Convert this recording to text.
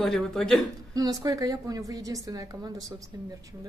В итоге. Ну, насколько я помню, вы единственная команда с собственным мерчем, да?